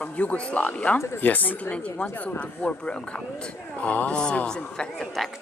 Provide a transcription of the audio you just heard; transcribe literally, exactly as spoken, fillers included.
From Yugoslavia. Yes. nineteen ninety-one, so the war broke out. Ah. The Serbs in fact attacked.